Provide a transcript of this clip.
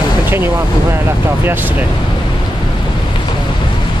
Continue on from where I left off yesterday. So.